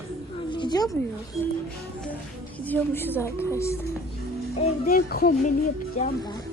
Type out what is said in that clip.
Gidiyor muyuz? Gidiyormuşuz arkadaşlar. Evde kombini yapacağım ben.